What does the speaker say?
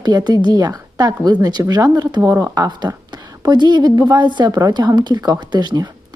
П'яти діях, так визначив жанр твору автор. Події відбуваються протягом кількох тижнів.